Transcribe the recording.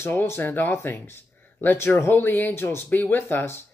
Souls and all things. Let your holy angels be with us.